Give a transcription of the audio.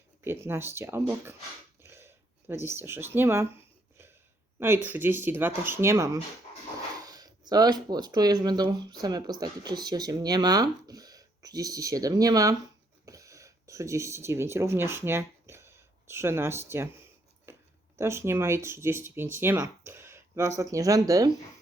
15 obok. 26 nie ma. No i 32 też nie mam. Coś czuję, że będą same pustaki. 38 nie ma. 37 nie ma. 39 również nie. 13 też nie ma i 35 nie ma. Dwa ostatnie rzędy.